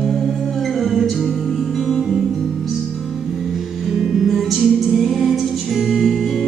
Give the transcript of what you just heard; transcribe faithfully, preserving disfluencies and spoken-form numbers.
Dreams that you dare to dream.